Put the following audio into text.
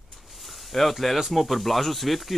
Evo, tlele smo pri Blažu Svetki.